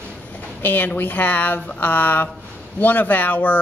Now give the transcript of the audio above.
And we have one of our